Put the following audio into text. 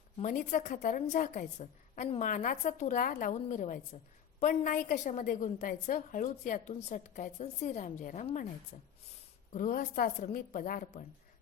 मनीचं खतारण झाकायचं आणि मानाचा तुरा लावून मिरवायचं, पण नाही कशामध्ये गुंतायचं, हळूच यातून सटकायचं, श्रीराम जयराम म्हणायचं. गृहस्थाश्रमी पदार्पण.